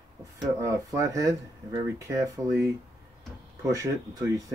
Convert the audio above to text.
A flathead, and very carefully push it until you